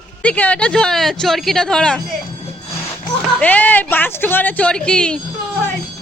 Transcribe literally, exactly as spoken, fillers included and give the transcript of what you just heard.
ঠিক আছে, ওটা ঝ- চরকিটা ধরা। এই বাস্ট করে চরকি।